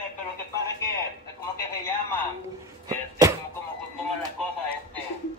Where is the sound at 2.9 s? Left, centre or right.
Centre.